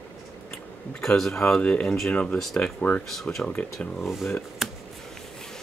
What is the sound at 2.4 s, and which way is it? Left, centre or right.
A man's voice, centre.